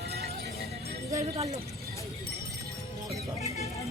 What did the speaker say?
इधर भी कर लो।